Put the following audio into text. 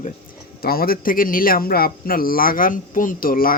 তো আমাদের থেকে নিলে আমরা আপনার লাগান পর্যন্ত।